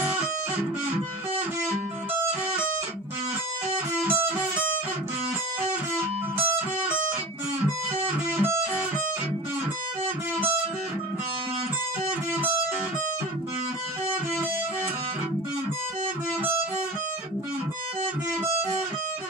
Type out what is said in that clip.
(no speech)